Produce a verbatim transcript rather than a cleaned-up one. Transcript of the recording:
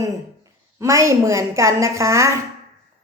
ไม่เหมือนกันนะคะ